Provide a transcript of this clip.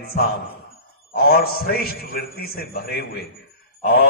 इंसान और श्रेष्ठ वृत्ति से भरे हुए और।